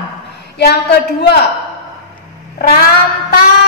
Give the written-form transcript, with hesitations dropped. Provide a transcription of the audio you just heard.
Yang kedua, rantang.